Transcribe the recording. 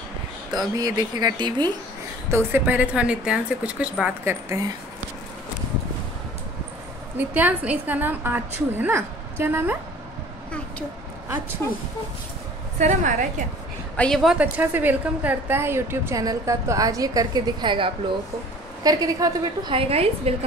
तो अभी ये देखेगा टीवी, तो उससे पहले थोड़ा नित्यांश से कुछ कुछ बात करते हैं। नित्यांश नहीं, इसका नाम आछू है ना? क्या नाम है? आछू। आछू। शर्म आ रहा है क्या? और ये बहुत अच्छा से welcome करता है यूट्यूब चैनल का, तो आज ये करके दिखाएगा आप लोगों को। करके दिखाओ तो बेटू। Hi guys, welcome.